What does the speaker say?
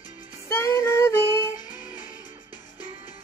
C'est la vie.